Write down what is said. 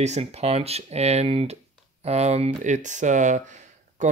Decent punch, and it's got